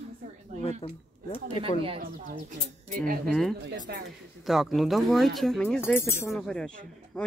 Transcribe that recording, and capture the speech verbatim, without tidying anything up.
В этом. Да? Прикольно. Угу. Так, ну давайте. Мені здається, що воно гаряче. О,